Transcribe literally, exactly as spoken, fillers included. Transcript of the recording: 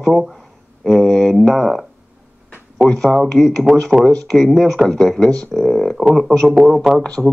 Ε, να βοηθάω και, και πολλές φορές και οι νέους καλλιτέχνες, ε, όσο μπορώ πάνω και σε αυτό.